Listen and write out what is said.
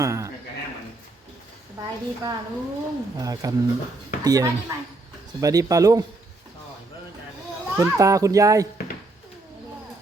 สบายดีป้าลุง พากันเตรียม สบายดีไหม สบายดีป้าลุง คุณตาคุณยาย